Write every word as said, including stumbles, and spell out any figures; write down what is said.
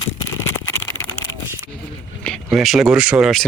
আমি আসলে গরুর শহরে আসছি।